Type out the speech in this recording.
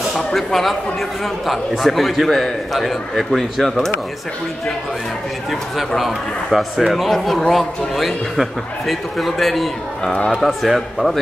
Está preparado para o dia do jantar. Esse aperitivo é corintiano também ou não? Esse é corintiano também, aperitivo do Zé Brown aqui. Tá certo. Um novo rótulo, hein? Feito pelo Derinho. Ah, tá certo. Parabéns.